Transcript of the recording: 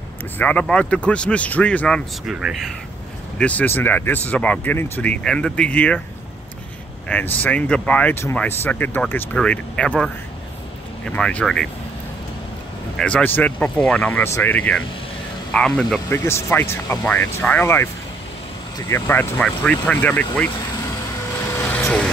It's not about the Christmas tree. It's not, excuse me. This isn't that. This is about getting to the end of the year and saying goodbye to my second darkest period ever in my journey. As I said before, and I'm going to say it again, I'm in the biggest fight of my entire life to get back to my pre-pandemic weight, to